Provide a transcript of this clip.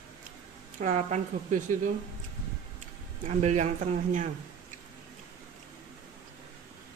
Lalapan gobis itu ambil yang tengahnya.